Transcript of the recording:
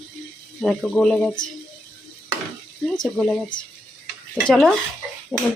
দেখো গলে গেছে, ঠিক আছে, গলে গেছে। তো চলো।